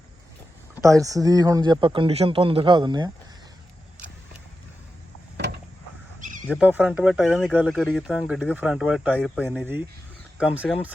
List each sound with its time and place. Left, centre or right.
0.8 s speech: centre
6.1 s a sound: right
6.5 s speech: centre